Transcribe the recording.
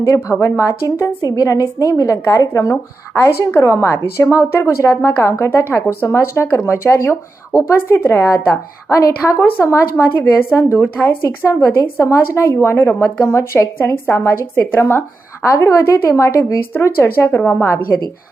મંદિર ભવનમાં ચિંતન શિબિર અને સ્નેહ મિલન કાર્યક્રમનું આયોજન કરવામાં આવ્યું, જેમાં ઉત્તર ગુજરાતમાં કામ કરતા ઠાકોર સમાજના કર્મચારીઓ ઉપસ્થિત રહ્યા હતા અને ઠાકોર સમાજમાંથી વ્યસન દૂર થાય, શિક્ષણ વધે, સમાજના યુવાનો રમતગમત, શૈક્ષણિક, સામાજિક ક્ષેત્રમાં આગળ વધે તે માટે વિસ્તૃત ચર્ચા કરવામાં આવી હતી.